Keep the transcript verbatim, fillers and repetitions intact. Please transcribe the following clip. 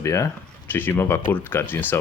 Czy zimowa kurtka jeansowa.